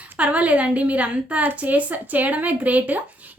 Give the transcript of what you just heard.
పర్వాలేదండి, మీరు అంతా చేయడమే గ్రేట్.